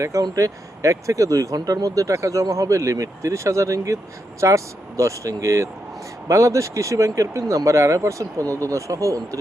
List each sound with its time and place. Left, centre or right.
0.0 s speech: right